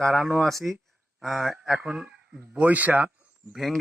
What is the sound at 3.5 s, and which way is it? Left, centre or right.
Speech, centre.